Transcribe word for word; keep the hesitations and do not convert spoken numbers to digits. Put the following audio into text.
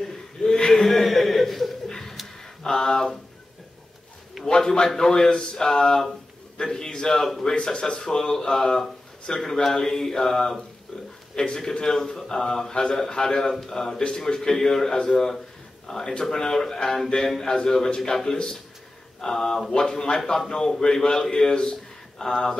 Uh, what you might know is uh, that he's a very successful uh, Silicon Valley uh, executive, uh, has a, had a, uh distinguished career as a uh, entrepreneur and then as a venture capitalist. Uh, what you might not know very well is uh,